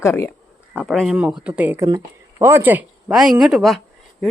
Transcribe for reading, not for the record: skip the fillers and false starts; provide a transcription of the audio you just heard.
അറിയാം. അപ്പോഴാണ് ഞാൻ മുഖത്ത് തേക്കുന്നത്. ഓ ചേ വാ, ഇങ്ങോട്ട് വാ.